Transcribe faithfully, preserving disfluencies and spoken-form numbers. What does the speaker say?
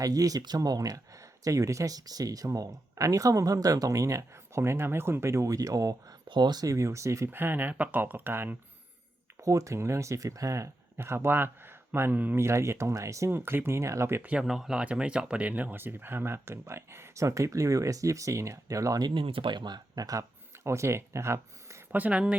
ยี่สิบ ชั่วโมงเนี่ยจะอยู่ได้แค่ สิบสี่ ชั่วโมง อันนี้ข้อมูลเพิ่มเติมตรงนี้เนี่ยผมแนะนำให้คุณไปดูวิดีโอ Post Review Z Flip ห้า นะ ประกอบกับการ พูดถึงเรื่อง Z Flip ห้า นะครับว่ามันมีรายละเอียดตรงไหน ซึ่งคลิปนี้เนี่ยเราเปรียบเทียบเนาะเราอาจจะไม่เจาะประเด็นเรื่องของ Z Flip ห้า มากเกินไป ส่วนคลิปรีวิว เอส ยี่สิบสี่ เนี่ยเดี๋ยวรอนิดนึงจะปล่อยออกมานะครับ โอเคนะครับ เพราะฉะนั้นใน